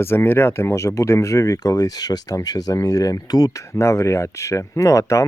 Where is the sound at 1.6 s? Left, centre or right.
Left.